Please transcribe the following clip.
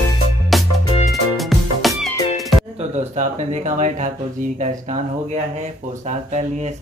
तो दोस्तों आपने देखा हमारे ठाकुर जी का स्नान हो गया है, पोशाक पहन लिए।